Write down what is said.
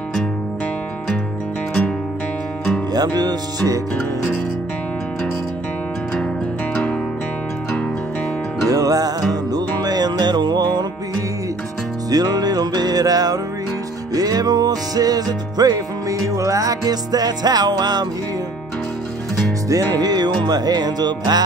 Yeah, I'm just checking in. Well, I know the man that I wanna be is still a little bit out of reach. Everyone says that to pray for me. Well, I guess that's how I'm here. Standing here with my hands up high.